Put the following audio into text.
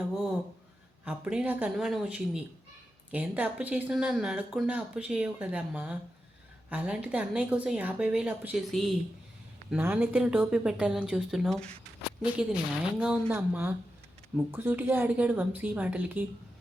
అప్పుడే నాకు అనుమానం వచ్చింది. ఎంత అప్పు చేసినా నన్ను అడగకుండా అప్పు చేయవు కదమ్మా. అలాంటిది అన్నయ్య కోసం 50,000 అప్పు చేసి నా నెత్తిన టోపీ పెట్టాలని చూస్తున్నావు. నీకు ఇది న్యాయంగా ఉందా అమ్మా? ముక్కుసూటిగా అడిగాడు వంశీ మాటలకి.